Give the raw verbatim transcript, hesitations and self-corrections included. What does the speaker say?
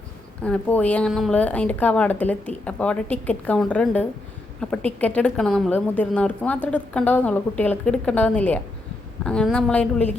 അങ്ങനെ പോയി അങ്ങനെ നമ്മൾ അതിന്റെ കവാടത്തിലെത്തി. അപ്പോൾ അവിടെ ടിക്കറ്റ് കൗണ്ടർ ഉണ്ട്. അപ്പോൾ ടിക്കറ്റ് എടുക്കണം നമ്മൾ. മുതിർന്നവർക്ക് മാത്രമേ എടുക്കേണ്ട വന്നുള്ളൂ, കുട്ടികൾക്ക് എടുക്കേണ്ട വന്നില്ല. അങ്ങനെ നമ്മൾ അതിന്റെ ഉള്ളിലേക്ക്.